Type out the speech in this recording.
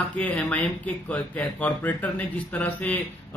के एमआईएम के कॉरपोरेटर ने जिस तरह से